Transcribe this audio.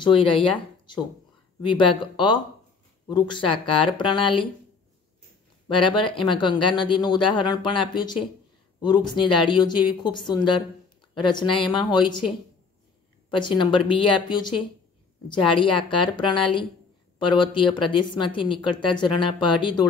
જોઈ રહ્યા છો. વિભાગ અ, વૃક્ષાકાર પ્રણાલી, બરાબર. એમાં ગંગા નદીનું ઉદાહરણ પણ આપ્યું છે. વૃક્ષની ડાળીઓ જેવી ખૂબ સુંદર રચના એમાં હોય છે. પછી નંબર બી આપ્યું છે, જાળી આકાર પ્રણાલી. પર્વતીય પ્રદેશમાંથી નીકળતા ઝરણા પહાડી.